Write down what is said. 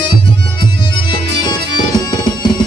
(no speech)